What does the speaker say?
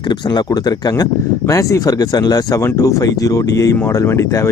டிஸ்கிரிப்ஷனில் கொடுத்துருக்காங்க. மேசி ஃபர்கசனில் 7250 DI model வண்டி தேவை.